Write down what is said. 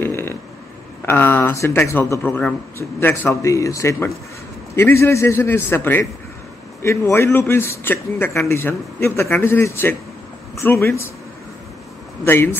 Syntax of the program, syntax of the statement. Initialization is separate. In while loop is checking the condition. If the condition is checked true means the